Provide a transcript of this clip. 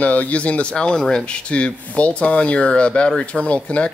Using this Allen wrench to bolt on your battery terminal connector.